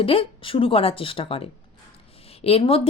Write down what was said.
শুরু করার চেষ্টা করে। এর মধ্যে।